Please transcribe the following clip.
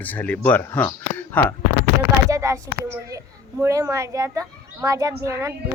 झाली. बरं, हां हां. सकाळच्या तारशिकेमुळे माझ्या ज्ञानात.